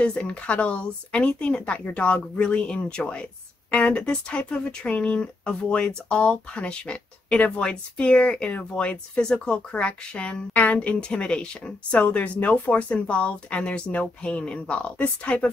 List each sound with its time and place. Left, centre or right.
0.0 s a woman's voice: centre